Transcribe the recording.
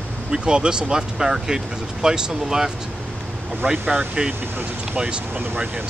We call this a left barricade because it's placed on the left, a right barricade because it's placed on the right-hand